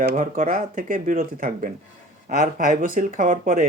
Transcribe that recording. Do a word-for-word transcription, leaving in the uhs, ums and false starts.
ব্যবহার করা থেকে বিরত থাকবেন। আর ফাইবোসিল খাওয়ার পরে।